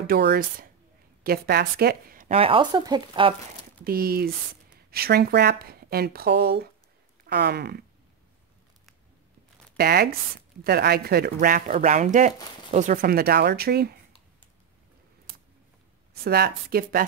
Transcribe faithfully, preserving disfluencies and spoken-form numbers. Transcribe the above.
Outdoors gift basket. Now I also picked up these shrink wrap and pull um, bags that I could wrap around it. Those were from the Dollar Tree. So that's gift basket.